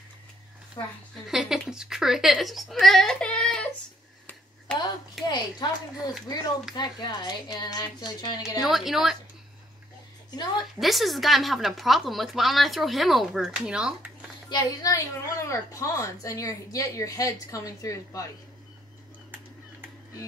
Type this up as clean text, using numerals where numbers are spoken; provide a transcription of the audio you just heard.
It's Christmas. Okay, talking to this weird old fat guy and actually trying to get out. You know what? You know what? You know what? This is the guy I'm having a problem with. Why don't I throw him over, you know? Yeah, he's not even one of our pawns, and yet your head's coming through his body.